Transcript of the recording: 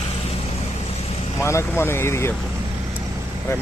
మనకు మనం ఏది చెప్పు.